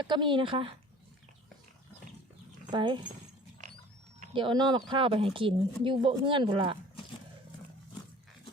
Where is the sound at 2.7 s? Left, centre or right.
Centre.